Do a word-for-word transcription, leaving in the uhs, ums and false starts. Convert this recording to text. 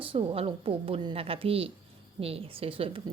สัวหลวงปู่บุญนะคะพี่นี่สวยๆแบบ